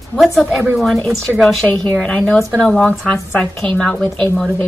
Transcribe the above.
What's up everyone, it's your girl Shay here, and I know it's been a long time since I've came out with a motivational